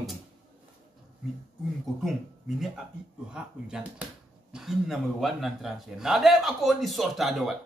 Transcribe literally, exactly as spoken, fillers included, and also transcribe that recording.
Mi ɗum ko tun mi ne'a ɓiɗɗo ha o janta, mi innamo yo wannan transfert na de makko woni sortade waɗ.